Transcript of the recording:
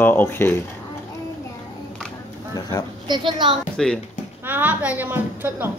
ก็โอเคนะครับ จะทดลอง สี่ มาครับเราจะมาทดลอง